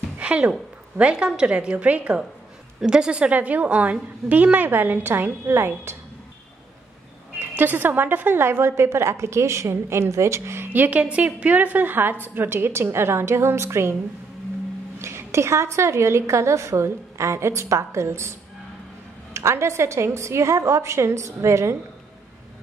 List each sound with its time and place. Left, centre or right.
0.2 s a woman's voice: right
7.3 s a woman's voice: right
10.7 s a woman's voice: right
15.0 s a woman's voice: right
19.3 s a woman's voice: right